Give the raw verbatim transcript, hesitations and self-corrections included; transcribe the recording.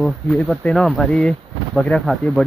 तो ये पत्ते ना हमारी बकरियाँ खाती है। बड़ी।